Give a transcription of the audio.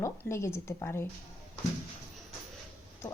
লেগে যেতে পারে। তো।